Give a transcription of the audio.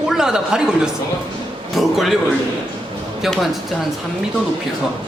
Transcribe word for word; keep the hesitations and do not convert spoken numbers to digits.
올라가다 발이 걸렸어. 벅 걸려버리고. 그래갖고 한 진짜 한 삼 미터 높이에서.